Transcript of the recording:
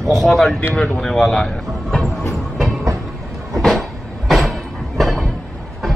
बहुत अल्टीमेट होने वाला है।